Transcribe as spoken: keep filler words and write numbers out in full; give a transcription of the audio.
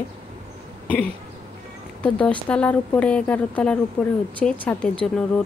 তো দশতলার উপরে এগারো তলার উপরে হচ্ছে ছাদের জন্য রোড।